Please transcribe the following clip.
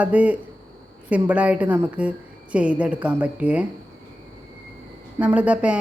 അത് സിമ്പിളായിട്ട് നമുക്ക് ചെയ്തെടുക്കാൻ പറ്റുമേ. നമ്മളിതാ.